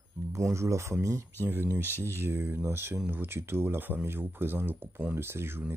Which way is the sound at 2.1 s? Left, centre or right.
Right.